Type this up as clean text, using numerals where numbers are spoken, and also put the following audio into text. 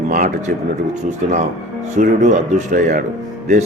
మాట చెప్పినట్టు చూస్తున్నాం. సూర్యుడు అదృష్టయ్యాడు.